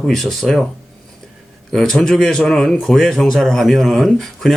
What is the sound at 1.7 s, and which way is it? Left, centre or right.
Speech, centre.